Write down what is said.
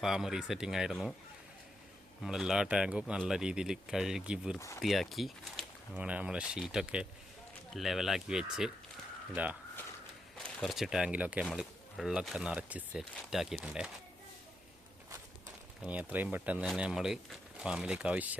Farm resetting ആയിരുന്നു. നമ്മളെല്ലാ ടാങ്കും നല്ല രീതിയിൽ കഴുകി വൃത്തിയാക്കി, അങ്ങനെ നമ്മളെ ഷീറ്റൊക്കെ ലെവലാക്കി വെച്ച് ഇതാ കുറച്ച് ടാങ്കിലൊക്കെ നമ്മൾ വെള്ളമൊക്കെ നിറച്ച് സെറ്റാക്കിയിട്ടുണ്ടേ. ഇനി എത്രയും പെട്ടെന്ന് തന്നെ നമ്മൾ ഫാമിലേക്ക് ആവശ്യം.